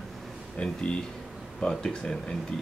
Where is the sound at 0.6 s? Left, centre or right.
Left.